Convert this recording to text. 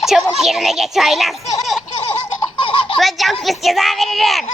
Çabuk yerine geç haylaz. Sana çok pis ceza veririm.